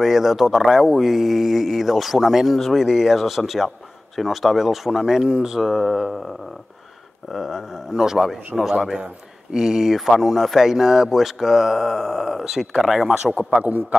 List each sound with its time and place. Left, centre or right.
0.0 s speech: centre
5.6 s speech: centre
7.3 s speech: centre
13.1 s a man's voice: right